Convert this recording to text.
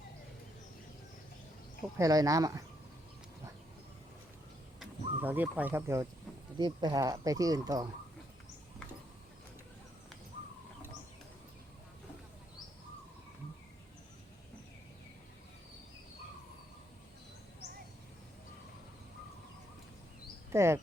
พวกแพลอยน้ำอ่ะ เรารีบไปครับเดี๋ยวรีบไปหาไปที่อื่นต่อ แต่